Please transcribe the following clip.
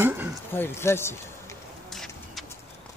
Fai i riflessi.